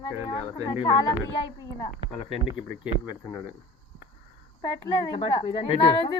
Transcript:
చూడండి, వాళ్ళ ఫ్రెండ్కి పెడుతున్నాడు. చాలా VIP ఈయన. వాళ్ళ ఫ్రెండ్కి ఇప్పుడు కేక్ పెడుతున్నాడు. పెట్టలేదు ఇంకా. పెట్టు. నిన్న నుంచి.